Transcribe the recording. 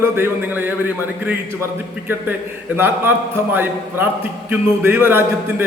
ദൈവം നിങ്ങളെ ഏവരെയും അനുഗ്രഹിച്ച് വർദ്ധിപ്പിക്കട്ടെ എന്ന് ആത്മാർത്ഥമായി പ്രാർത്ഥിക്കുന്നു. ദൈവരാജ്യത്തിന്റെ.